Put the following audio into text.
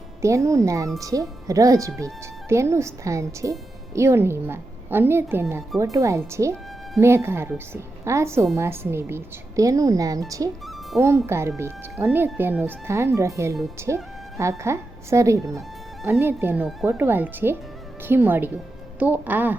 તેનું નામ છે રજ બીજ. તેનું સ્થાન છે યોનિમાં અને તેના કોટવાલ છે મેઘા ઋષિ. આસો માસની બીજ, તેનું નામ છે ઓમકાર બીજ અને તેનું સ્થાન રહેલું છે આખા શરીરમાં અને તેનો કોટવાલ છે ખીમડિયો. તો આ.